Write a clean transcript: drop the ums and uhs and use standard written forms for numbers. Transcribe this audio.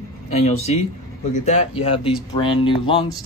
And you'll see, look at that, you have these brand new long